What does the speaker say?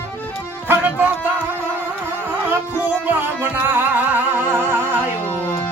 હરકોતા ખૂબ બનાયો.